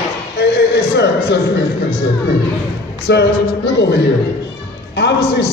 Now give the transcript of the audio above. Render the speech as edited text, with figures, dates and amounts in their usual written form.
Hey, sir, come here, sir, come here. Sir, look over here. Obviously,